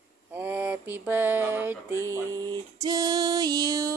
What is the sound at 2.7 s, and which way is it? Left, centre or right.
Mantra, centre.